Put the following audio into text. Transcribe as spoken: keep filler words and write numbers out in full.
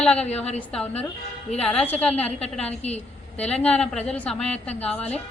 లాగా వ్యవహరిస్తూ ఉన్నారు. వీరి అరాచకాలను అరికట్టడానికి తెలంగాణ ప్రజలు సమాయత్తం కావాలి.